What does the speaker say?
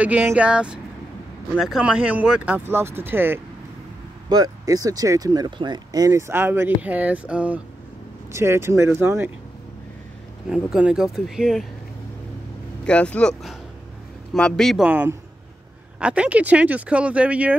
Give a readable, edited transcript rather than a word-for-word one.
Again, guys, when I come out here and work, I've lost the tag. But it's a cherry tomato plant, and it already has cherry tomatoes on it. Now we're gonna go through here. Guys, look, my Beebalm. I think it changes colors every year.